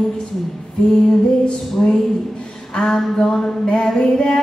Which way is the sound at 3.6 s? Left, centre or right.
Left.